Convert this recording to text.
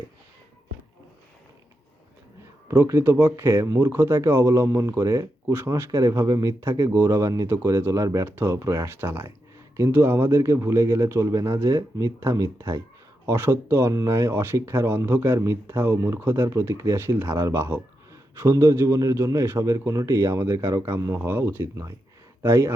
প্রকৃতপক্ষে মূর্খতাকে অবলম্বন করে কুসংস্কার এভাবে মিথ্যাকে গৌরবান্বিত করে তোলার ব্যর্থ প্রয়াস চালায়। কিন্তু আমাদেরকে ভুলে গেলে চলবে না যে মিথ্যা মিথ্যাই। অসত্য, অন্যায়, অশিক্ষার অন্ধকার মিথ্যা ও মূর্খতার প্রতিক্রিয়াশীল ধারার বাহক। সুন্দর জীবনের জন্য এসবের কোনোটিই আমাদের কারো কাম্য হওয়া উচিত নয়। তাই।